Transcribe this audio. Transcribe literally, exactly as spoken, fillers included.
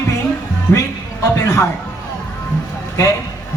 With open heart. Okay?